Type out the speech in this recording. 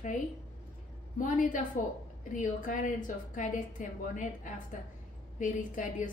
Monitor for reoccurrence of cardiac tamponade after.